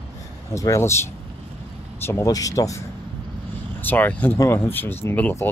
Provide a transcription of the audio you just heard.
As well as some other stuff. Sorry, I don't know, I was in the middle of all.